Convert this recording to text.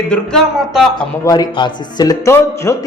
దుర్గామాత అమ్మవారి ఆశీస్సులతో జ్యోతి.